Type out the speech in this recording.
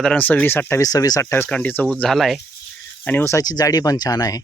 साधारण 26-28 26-28 कांडीचा ऊस झाला आहे आणि ऊसाची जाडी पण छान आहे.